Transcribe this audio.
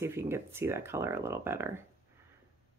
See if you can see that color a little better.